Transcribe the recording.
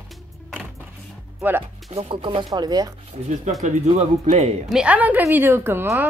Voilà, donc on commence par le vert. Et j'espère que la vidéo va vous plaire. Mais avant que la vidéo commence,